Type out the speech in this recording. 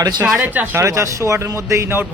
450 ওয়াটের মধ্যে in out.